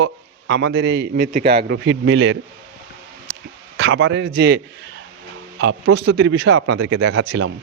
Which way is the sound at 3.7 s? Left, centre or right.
Right.